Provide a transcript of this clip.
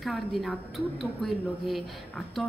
Scardina tutto quello che attorno.